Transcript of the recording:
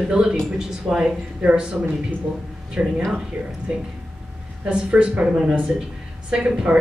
Ability, which is why there are so many people turning out here, I think. That's the first part of my message. Second part.